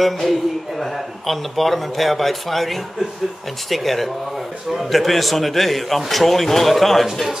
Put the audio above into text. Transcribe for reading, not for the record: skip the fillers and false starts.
On the bottom and powerbait floating and stick at it. Depends on the day. I'm trolling all the time.